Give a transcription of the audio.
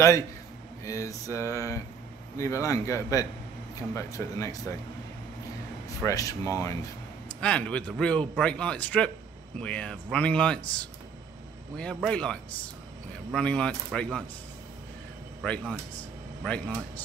Day is leave it alone, go to bed, come back to it the next day. Fresh mind. And with the real brake light strip, we have running lights, we have brake lights, we have running lights, brake lights, brake lights, brake lights.